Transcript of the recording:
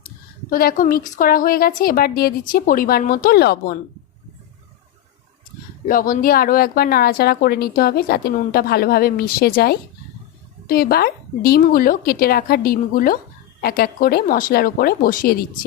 তো দেখো মিক্স করা হয়ে গেছে। এবার দিয়ে দিচ্ছি পরিমাণ মতো লবণ। লবণ দিয়ে আরও একবার নাড়াচাড়া করে নিতে হবে যাতে নুনটা ভালোভাবে মিশে যায়। তো এবার ডিমগুলো, কেটে রাখা ডিমগুলো এক এক করে মশলার উপরে বসিয়ে দিচ্ছি।